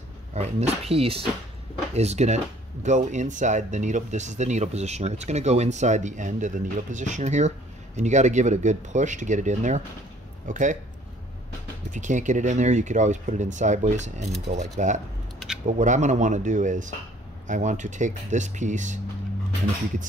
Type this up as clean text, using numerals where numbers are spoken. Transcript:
All right, and this piece is gonna go inside the needle. This is the needle positioner. It's gonna go inside the end of the needle positioner here, and you gotta give it a good push to get it in there, okay? If you can't get it in there, you could always put it in sideways and go like that. But what I'm gonna wanna do is I want to take this piece, and if you could